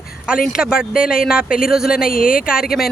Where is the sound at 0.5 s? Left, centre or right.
Centre.